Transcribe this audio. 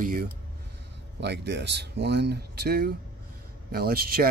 like this. 1, 2. Now let's check.